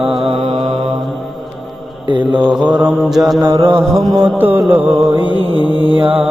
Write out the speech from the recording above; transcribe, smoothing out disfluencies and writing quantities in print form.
এলো রমজান রহমত লইয়া।